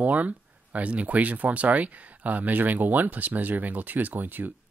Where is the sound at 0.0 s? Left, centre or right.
Right.